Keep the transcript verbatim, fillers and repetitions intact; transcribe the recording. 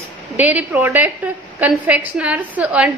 dairy product, confectioners and.